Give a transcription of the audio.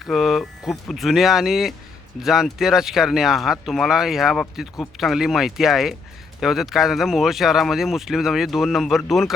खूप जुने आणि जाणते राजकारणी आहात, तुम्हाला ह्या बाबतीत खूप चांगली माहिती आहे. त्याबाबतीत काय सांगता, मोहोळ शहरामध्ये मुस्लिम म्हणजे 2 नंबर 2.